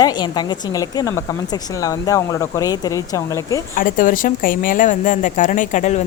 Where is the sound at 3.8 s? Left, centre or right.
Left.